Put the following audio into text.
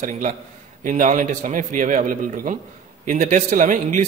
சரிங்களா? இந்த online test எல்லாமே ஃப்ரீயாகவே அவைலபிள் இருக்கும். இந்த டெஸ்ட் எல்லாமே இங்கிலீஷ்.